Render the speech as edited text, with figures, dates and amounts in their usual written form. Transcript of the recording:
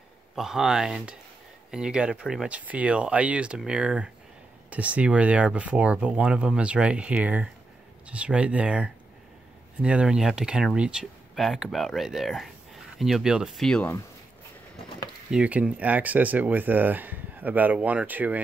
behind, and you got to pretty much feel. I used a mirror to see where they are before, but one of them is right here, just right there. And the other one you have to kind of reach back about right there, and you'll be able to feel them. You can access it with about a 1 or 2